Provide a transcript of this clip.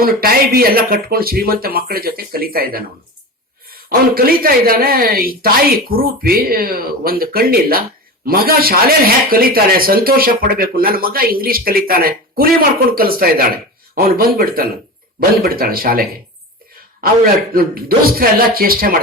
ಅವನು tie B ಎಲ್ಲ ಕಟ್ಕೊಂಡು ಶ್ರೀಮಂತ ಮಕ್ಕಳ ಜೊತೆ ಕಲಿತಾ ಇದ್ದಾನೆ. ಅವನು ಕಲಿತಾ ಇದ್ದಾನೆ. ಈ ತಾಯಿ ಕುರೂಪಿ, ಒಂದು ಕಣ್ಣಿಲ್ಲ. ಮಗ ಶಾಲೆಯಲ್ಲಿ ಹ್ಯಾಕ್ ಕಲಿತಾನೆ, ಸಂತೋಷ ಪಡಬೇಕು, ನನ್ನ ಮಗ ಇಂಗ್ಲಿಷ್ ಕಲಿತಾನೆ, ಕೂಲಿ ಮಾಡ್ಕೊಂಡು ಕಲಿಸ್ತಾ ಇದ್ದಾಳೆ. ಅವನು ಬಂದ್ಬಿಡ್ತಾಳೆ ಶಾಲೆಗೆ. ಅವಳ ದೋಸ್ತರೆಲ್ಲ ಚೇಷ್ಟೆ ಮಾಡ್ತಾರೆ.